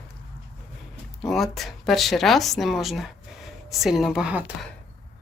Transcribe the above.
От, перший раз не можна сильно багато.